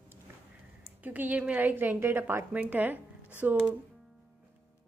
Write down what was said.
क्योंकि ये मेरा एक रेंटेड अपार्टमेंट है। सो।